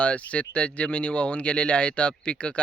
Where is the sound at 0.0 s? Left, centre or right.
Left.